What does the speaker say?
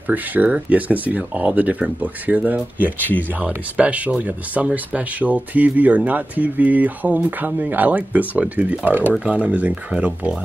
For sure. You guys can see we have all the different books here though. You have Cheesy Holiday Special, you have the Summer Special, TV or Not TV, Homecoming. I like this one too. The artwork on them is incredible. I